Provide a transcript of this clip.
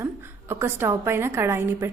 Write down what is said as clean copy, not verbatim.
ఒక స్టవ్ పైన కడాయిని.